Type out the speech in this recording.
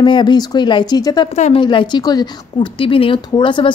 मैं अभी इसको इलायची, ज़्यादा पता है मैं इलायची को कूटती भी नहीं हूँ, थोड़ा सा बस।